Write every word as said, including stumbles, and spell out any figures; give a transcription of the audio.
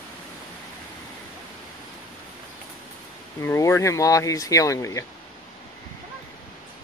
And reward him while he's heeling with you.